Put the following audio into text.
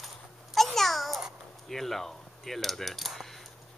Yellow。 Yellow， yellow 的。